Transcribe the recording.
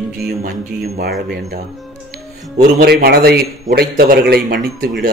கெஞ்சியும் அஞ்சியும் வாழ வேண்டாம். ஒரு முறை மனதை உடைத்தவர்களை மன்னித்து விடு.